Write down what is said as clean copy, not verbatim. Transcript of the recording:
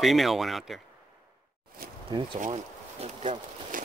Female one out there. And it's on. Let's go.